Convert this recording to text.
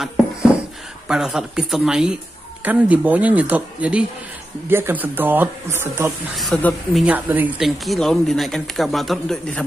Pada saat piston naik, kan di bawahnya nyedot, jadi dia akan sedot, sedot, sedot minyak dari tangki lalu dinaikkan ke karburator untuk.